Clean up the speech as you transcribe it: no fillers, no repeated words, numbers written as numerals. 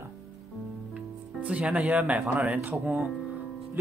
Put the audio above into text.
之前那些买房的人掏空。